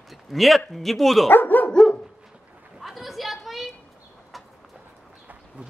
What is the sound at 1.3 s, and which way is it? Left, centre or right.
Speech, left.